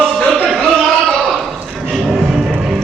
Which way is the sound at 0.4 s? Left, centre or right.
Centre.